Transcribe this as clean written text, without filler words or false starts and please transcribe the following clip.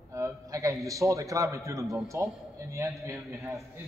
Again, you saw the climate unit on top. In the end, we have